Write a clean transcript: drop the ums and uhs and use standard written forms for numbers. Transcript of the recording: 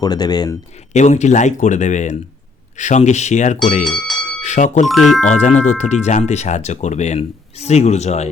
করে দেবেন এবং একটি লাইক করে দেবেন, সঙ্গে শেয়ার করে সকলকে এই অজানা তথ্যটি জানতে সাহায্য করবেন। শ্রী গুরু জয়।